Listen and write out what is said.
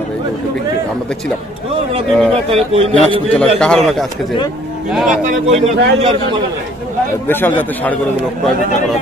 এই গরুটি বিক্রি আমরা দেখছিলাম দিনাজপুর জেলার কাহারোলহাটে আজকে যে দেশাল জাতের ষাঁড় গরুগুলো ক্রয় বিক্রয় করা।